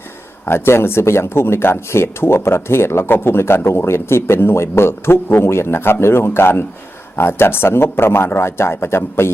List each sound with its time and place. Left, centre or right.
0.4 s speech: left